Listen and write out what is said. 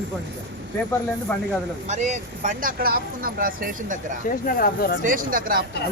Paper లేని బండి కదలదు. మరి బండి అక్కడ ఆపుకుందాం రా, స్టేషన్ దగ్గర. స్టేషన్ దగ్గర ఆపుదాం. స్టేషన్ దగ్గర ఆపుకుందాం.